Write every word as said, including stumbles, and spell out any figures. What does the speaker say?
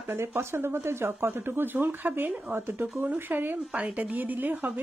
আপনাদের পছন্দ মতো কতটুকু ঝোল খাবেন অতটুকু অনুসারে পানিটা দিয়ে দিলে হবে।